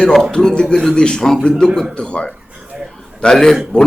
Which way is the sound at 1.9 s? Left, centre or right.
Centre.